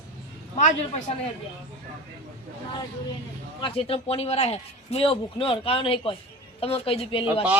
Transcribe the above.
મારા જોડે પૈસા નહીં ગયા. મારા જોડે નહીં. મારા ક્ષેત્રમાં પોણી વરાય હે, હું એવો ભૂખનો હડકાયો નહીં કોઈ. તમે કહી દઉં પેલી વાત.